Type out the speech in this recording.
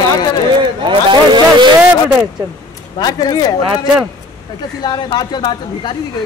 चल चल ए बेटे चल बाहर चलिए। हाँ, चल। कैसे चिल्ला रहे, बाहर चल बाहर चल, भिखारी दिख।